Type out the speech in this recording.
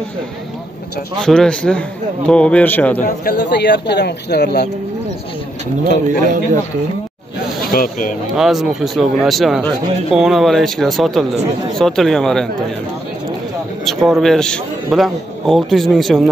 So'rasizlar, to'g'ri berishadi. Kallasa yerib kelaman qishlag'irlar. Aziz muxlislar, obunachilar, ona bola echkilar sotildi. Sotilgan variantda ya'ni. Chiqarib berish bilan 600 ming so'mdan.